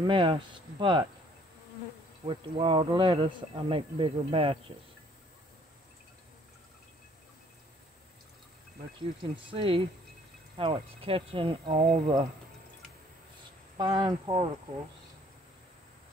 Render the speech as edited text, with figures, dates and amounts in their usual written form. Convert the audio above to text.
Mess, but with the wild lettuce I make bigger batches. But you can see how it's catching all the fine particles.